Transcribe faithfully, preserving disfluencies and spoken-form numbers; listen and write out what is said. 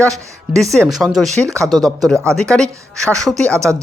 DCM Sanjay শীল, খাদ্য দপ্তরের আধিকারিক শাশ্বতী আচার্য।